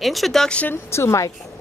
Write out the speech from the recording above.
Introduction to my